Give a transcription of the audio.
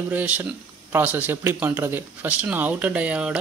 Calibration process எப்படி பண்ணுறது? First நான் அவுட்டர் டயாவோட